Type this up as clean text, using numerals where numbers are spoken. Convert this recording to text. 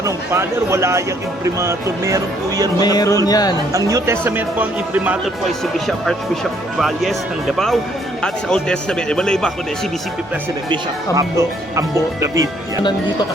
Father, wala yung imprimatur. Meron po yan, mga tol. Meron yan. Ang New Testament po, ang imprimatur po ay si Bishop Archbishop Valles ng Davao. At sa Old Testament, eh, wala iba kundi CBCP President Bishop Pablo Ambo David. Yan. Nandito.